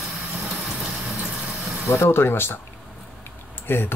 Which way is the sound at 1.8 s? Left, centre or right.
Left.